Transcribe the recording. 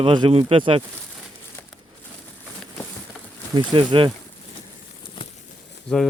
Waży mój plecak? Myślę, że